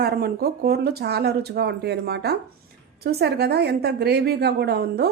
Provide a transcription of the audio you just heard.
కారం అనుకో కూరలు చాలా రుచిగా ఉంటాయి అన్నమాట. చూసారు కదా ఎంత గ్రేవీగా కూడా ఉందో.